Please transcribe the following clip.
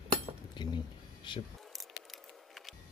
Begini, sip.